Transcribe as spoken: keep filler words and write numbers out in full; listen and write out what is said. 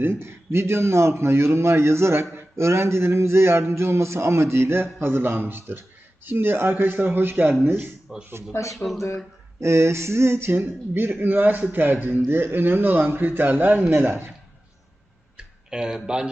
Videonun altına yorumlar yazarak öğrencilerimize yardımcı olması amacıyla hazırlanmıştır. Şimdi arkadaşlar, hoş geldiniz. Hoş bulduk. Hoş bulduk. Ee, sizin için bir üniversite tercihinde önemli olan kriterler neler? Ee, bence